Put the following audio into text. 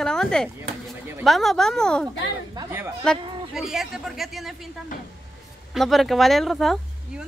¿A dónde? Vamos, vamos. Lleva. ¿Y este por qué tiene fin también? No, pero que vale el rosado.